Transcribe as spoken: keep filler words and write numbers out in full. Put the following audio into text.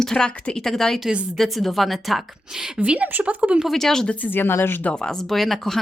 Kontrakty i tak dalej, to jest zdecydowane tak. W innym przypadku bym powiedziała, że decyzja należy do Was, bo jednak, kochani,